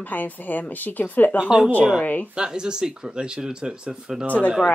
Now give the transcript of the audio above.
Campaign for him. She can flip the whole jury. That is a secret they should have took to finale. To the